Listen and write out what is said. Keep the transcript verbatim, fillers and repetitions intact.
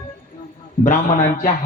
ब्राह्मणांच्या.